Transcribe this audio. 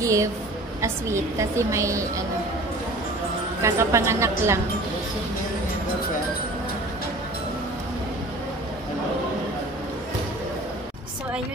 Give a sweet kasi may ano, kakapanganak lang. So ayun.